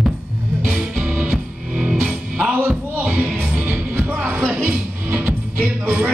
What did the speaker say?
I was walking across the heath in the rain.